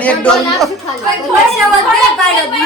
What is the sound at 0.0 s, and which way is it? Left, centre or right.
Speech, centre.